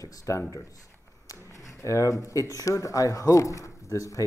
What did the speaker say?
Standards. It should, I hope, this paper.